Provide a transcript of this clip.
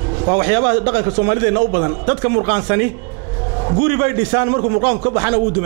Waa waxyaabaha dhaqanka Soomaalideenna u badan. Dadka murqaansani guri bay dhisaan, markuu murqaanku ka baxana wuu duma.